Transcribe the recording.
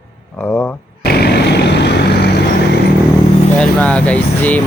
Oh. Well, mga guys,